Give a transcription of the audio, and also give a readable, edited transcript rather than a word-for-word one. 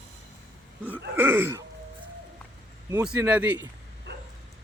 మూసీ నది.